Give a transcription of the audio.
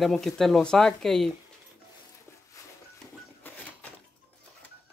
Queremos que usted lo saque y...